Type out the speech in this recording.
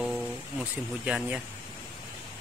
Musim hujan ya.